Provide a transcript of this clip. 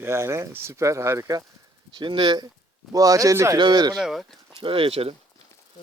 Yani süper, harika. Şimdi bu ağaç 50 kilo verir. Buna bak. Şöyle geçelim.